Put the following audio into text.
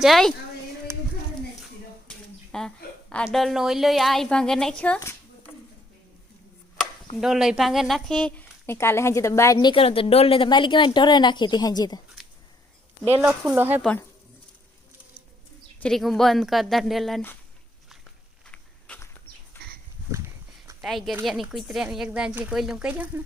જય. હા, આ ડોલનો ઓઈલો આ ભાંગે નાખ્યો, ડોલો ભાંગે નાખી ને કાલે હાંજે તો બહાર નીકળો તો ડોલને તો માલિક ઢોરે નાખી હતી. હાંજે તો ડેલો ખુલ્લો હે, પણ જરીક હું બંધ કરી દઉં ડેલાને. ટાઈગરિયાની કૂતરે એકદમ જરીક ઓઈલું કર્યું ને.